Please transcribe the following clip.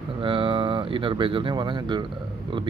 Inner bezelnya warnanya lebih